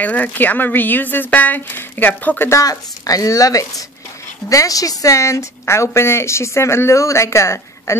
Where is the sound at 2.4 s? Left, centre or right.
Left.